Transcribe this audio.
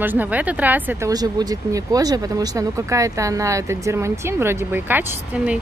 Возможно, в этот раз это уже будет не кожа, потому что, ну, какая-то она, этот дермантин вроде бы и качественный.